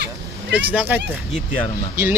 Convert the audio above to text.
Nechidan qaytdi? 7,5dan. Yil.